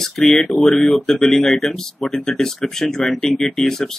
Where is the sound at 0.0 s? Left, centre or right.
Centre.